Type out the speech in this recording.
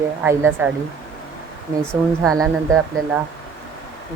आईला साडी नेसवून झाल्यानंतर आपल्याला.